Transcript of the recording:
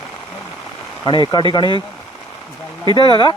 आणि एका ठिकाणी किती आहे काका?